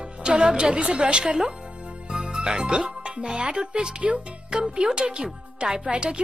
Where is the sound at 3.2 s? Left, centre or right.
Right.